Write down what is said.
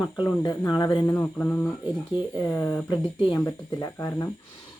മക്കളുണ്ട്, നാളെ അവരെന്നെ നോക്കണമെന്നൊന്നും എനിക്ക് പ്രെഡിക്റ്റ് ചെയ്യാൻ പറ്റത്തില്ല. കാരണം